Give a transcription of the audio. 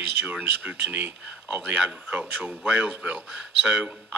During the scrutiny of the Agricultural Wales Bill. So.